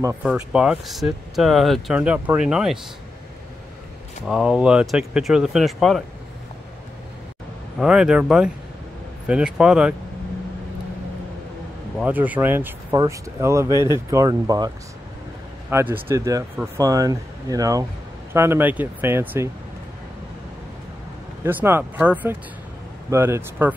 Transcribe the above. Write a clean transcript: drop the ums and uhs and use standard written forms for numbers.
My first box, it turned out pretty nice. I'll take a picture of the finished product. All right, everybody, finished product. Rogers Ranch first elevated garden box. I just did that for fun, you know, trying to make it fancy. It's not perfect, but it's perfect.